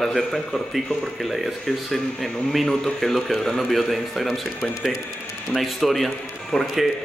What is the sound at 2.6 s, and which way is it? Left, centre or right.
A man's voice, centre.